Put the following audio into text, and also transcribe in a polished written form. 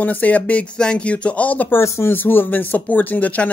Want to say a big thank you to all the persons who have been supporting the channel.